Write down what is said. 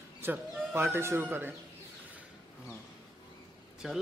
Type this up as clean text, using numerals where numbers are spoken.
चल पार्टी शुरू करें। हाँ चल।